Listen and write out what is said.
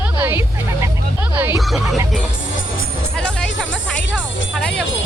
Hello guys, আমরা side হও, হারাই যাবো।